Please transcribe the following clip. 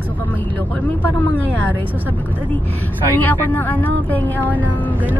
Suka, mahilo ko. May parang mangyayari. So sabi ko, "Daddy, pengi ako ng ano, pengi ako ng gano'n."